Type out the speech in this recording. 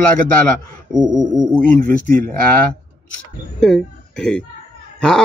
La ke tala u investile a. Ha.